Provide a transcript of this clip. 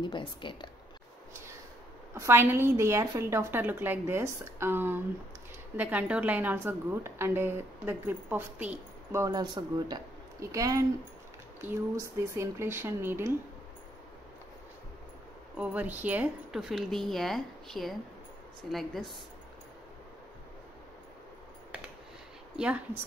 The basket. Finally, the air filled after look like this. The contour line also good, and the grip of the bowl also good. You can use this inflation needle over here to fill the air here, see, like this. Yeah, it's